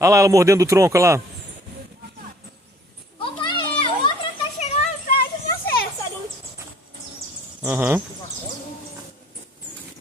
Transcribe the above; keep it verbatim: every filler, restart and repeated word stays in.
Olha lá ela mordendo o tronco, olha lá. Opa, a outra tá chegando perto de você, ali. Aham. Uhum.